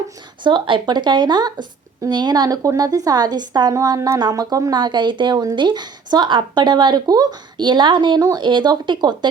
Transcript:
So ఎప్పటికైనా నేను అనుకున్నది సాధిస్తాను అన్న నమ్మకం నాకైతే ఉంది. సో అప్పటి వరకు ఇలా నేను ఏదో ఒకటి కొత్త.